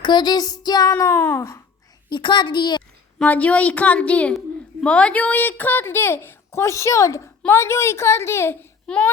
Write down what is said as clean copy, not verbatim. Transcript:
Cristiano. Icardi. Mario Icardi. Mario Icardi. Koşuyor. Mario Icardi.